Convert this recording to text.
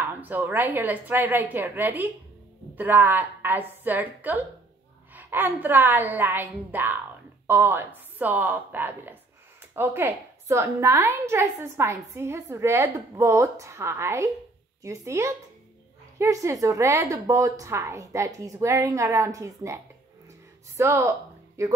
So right here, let's try right here. Ready? Draw a circle and draw a line down. Oh, it's so fabulous. Okay, so 9 dresses fine. See his red bow tie? Do you see it? Here's his red bow tie that he's wearing around his neck. So you're